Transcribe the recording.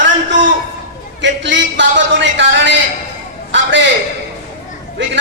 પરંતુ કેટલીક બાબતોને કારણે આપણે.